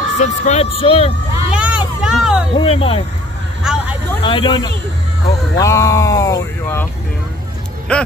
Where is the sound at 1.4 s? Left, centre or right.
Centre.